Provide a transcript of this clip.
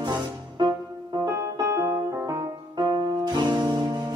(no speech)